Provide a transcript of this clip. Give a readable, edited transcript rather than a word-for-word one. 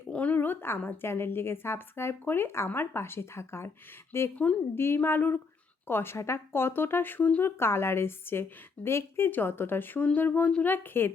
অনুরোধ আমার চ্যানেলটিকে সাবস্ক্রাইব করে আমার পাশে থাকার। দেখুন ডিম আলুর কষাটা কতটা সুন্দর কালার এসছে, দেখতে যতটা সুন্দর বন্ধুরা খেতে।